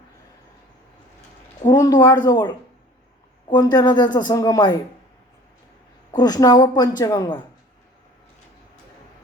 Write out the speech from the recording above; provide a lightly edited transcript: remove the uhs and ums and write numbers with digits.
कुरुंदवाडजवळ कोणत्या नद्यांचा संगम आहे? कृष्णा व पंचगंगा.